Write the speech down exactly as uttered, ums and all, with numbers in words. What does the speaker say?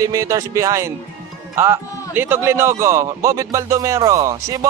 Meters behind. Ah, Lito Glinogo, Bobit Baldomero, si